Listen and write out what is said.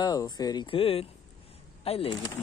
Oh, very good. I leave it.